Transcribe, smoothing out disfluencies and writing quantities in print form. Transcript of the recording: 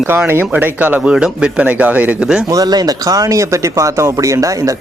காணியும் இடைக்கால வீடும் விற்பனைக்காக இருக்குது. முதல்ல இந்த காணியை பற்றி பார்த்தோம் அப்படின்னா, இந்த